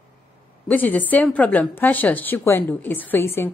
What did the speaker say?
Which is the same problem Precious Chikwendu is facing